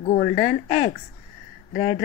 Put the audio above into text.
Golden eggs. Red.